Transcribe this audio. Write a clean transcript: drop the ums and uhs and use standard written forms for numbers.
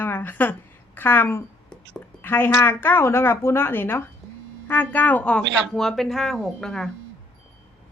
ค่ะข้าม ให้59เนาะค่ะปู่เนาะนี่เนาะ59ออกกลับหัวเป็น56เนาะค่ะ